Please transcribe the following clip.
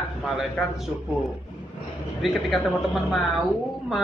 Malaikat subuh. Jadi ketika teman-teman mau